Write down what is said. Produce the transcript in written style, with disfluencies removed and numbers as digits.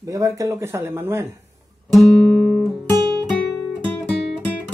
Voy a ver qué es lo que sale, Manuel.